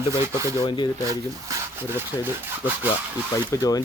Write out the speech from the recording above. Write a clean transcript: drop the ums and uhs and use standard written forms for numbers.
രണ്ട് പൈപ്പൊക്കെ ജോയിൻ ചെയ്തിട്ടായിരിക്കും ഒരുപക്ഷെ ഇത് വെക്കുക. ഈ പൈപ്പ് ജോയിൻ.